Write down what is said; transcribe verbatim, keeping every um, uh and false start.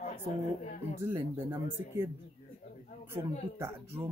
So ndɨ lɛn bɛ na msɨ kɛ fom ndu taʼ jrom.